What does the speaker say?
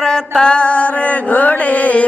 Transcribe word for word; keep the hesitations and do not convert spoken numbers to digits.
तार घोड़े।